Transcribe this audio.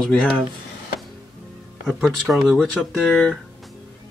We have, I put Scarlet Witch up there.